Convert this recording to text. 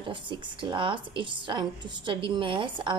Of 6th class. It's time to study maths.